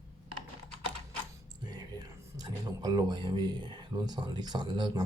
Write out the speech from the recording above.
นี่พี่อันนี้หลวงพ่อรวยนะพี่รุ่นสอนลิกสอนเลิกนะ